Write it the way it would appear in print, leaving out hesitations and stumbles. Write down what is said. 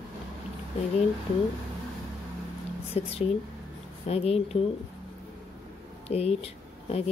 Again 2, 16, again 2, 8, again.